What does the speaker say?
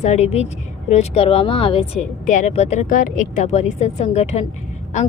અષાઢી બીજ રોજ કરવામાં આવે છે. ત્યારે પત્રકાર એકતા પરિષદ સંગઠન.